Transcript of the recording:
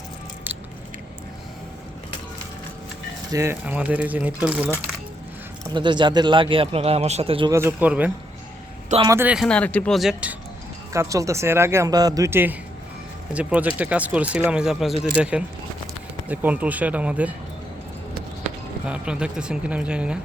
যে আমাদের এই যে নিপ্পলগুলো আপনাদের যাদের লাগে আপনারা আমার সাথে যোগাযোগ করবেন। তো আমাদের এখানে আরেকটি প্রজেক্ট কাজ চলতেছে। এর আগে আমরা দুইটি যে প্রজেক্টে কাজ করেছিলাম, এই যে আপনারা যদি দেখেন যে কন্ট্রোল শেড আমাদের, আপনারা দেখতেছেন কিনা আমি জানি না।